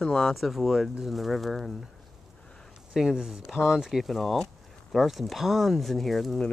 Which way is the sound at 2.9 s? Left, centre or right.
Centre.